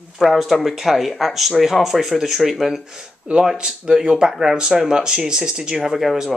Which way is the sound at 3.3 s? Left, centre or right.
Right.